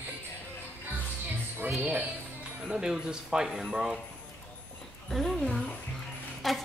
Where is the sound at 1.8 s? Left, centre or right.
Right.